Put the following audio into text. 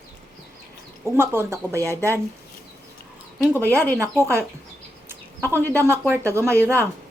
Ugma pa unta ko bayadan. Ngayon ko bayarin ako kay akong gida nga kwarta gamay ra.